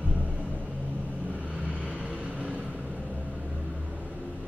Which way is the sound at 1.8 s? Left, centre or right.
Right.